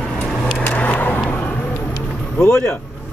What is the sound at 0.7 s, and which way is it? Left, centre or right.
Vehicle, left.